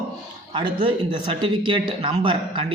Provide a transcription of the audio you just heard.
அடுத்து இந்த certificate number.